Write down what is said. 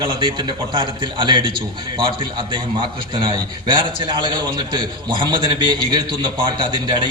അദ്ദേഹത്തിന്റെ കൊട്ടാരത്തിൽ അലയടിച്ചു. പാട്ടിൽ അദ്ദേഹം ആകൃഷ്ടനായി. വേറെ ചില ആളുകൾ വന്നിട്ട് മുഹമ്മദ് നബിയെ ഇകഴ്ത്തുന്ന പാട്ട് അതിന്റെ ഇടയിൽ.